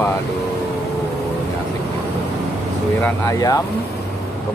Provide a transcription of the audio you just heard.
Waduh, ini asik. Suiran ayam.